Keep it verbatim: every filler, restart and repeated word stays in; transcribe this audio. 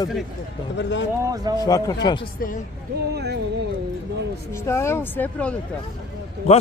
Dobar dan. Svaka čast. Kako ste? To, evo, malo, malo smo... Šta je ovo, sve prodato?